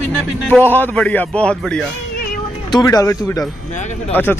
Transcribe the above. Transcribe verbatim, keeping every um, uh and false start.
बहुत बढ़िया, बहुत बढ़िया। तू भी डाल भाई, तू भी डाल। अच्छा।